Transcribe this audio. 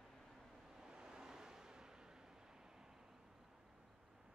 (no speech)